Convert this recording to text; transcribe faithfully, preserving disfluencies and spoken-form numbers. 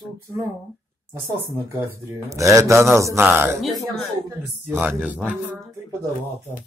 Ну. Остался на кафедре. Да это она знает. Не знаю. Пошел в университет. А, не знаю. Преподавал там.